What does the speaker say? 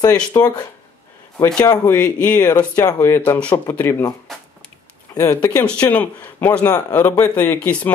Цей шток витягує і розтягує там, що потрібно. Таким чином можна робити якісь.